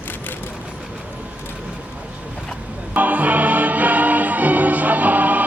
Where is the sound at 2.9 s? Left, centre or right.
Right.